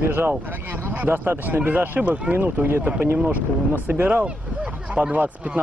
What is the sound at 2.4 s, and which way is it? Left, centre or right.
Speech, right.